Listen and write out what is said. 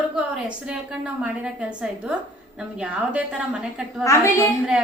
ಅವ್ರ ಹೆಸರು ಹೇಳ್ಕೊಂಡು ನಾವು ಮಾಡಿರೋ ಕೆಲಸ ಇದು. ನಮ್ಗೆ ಯಾವುದೇ ತರ ಮನೆ ಕಟ್ಟುವಾಗ ತೊಂದ್ರೆ.